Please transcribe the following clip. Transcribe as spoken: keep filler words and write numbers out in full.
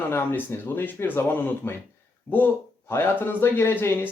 Önemlisiniz. Bunu hiçbir zaman unutmayın. Bu hayatınızda gireceğiniz